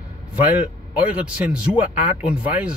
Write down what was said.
Weil eure Zensurart und Weise